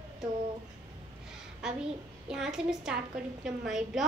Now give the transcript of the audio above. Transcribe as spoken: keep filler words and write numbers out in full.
तो अभी यहाँ से मैं स्टार्ट करूँ अपना my blog.